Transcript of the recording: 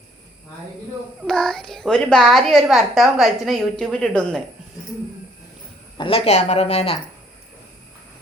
ഒരു ഭാര്യ ഒരു ഭർത്താവും കളിച്ചിന് യൂട്യൂബിൽ ഇടുന്നു. നല്ല ക്യാമറമാനാ.